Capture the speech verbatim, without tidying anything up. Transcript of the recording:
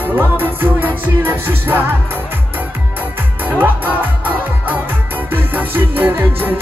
Obiecuję ci lepszy świat. O, o, o, o. Tylko przy mnie będziesz.